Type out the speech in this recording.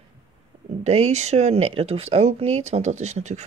Deze, nee, dat hoeft ook niet, want dat is natuurlijk.